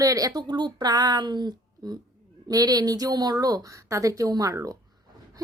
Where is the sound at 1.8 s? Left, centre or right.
Right.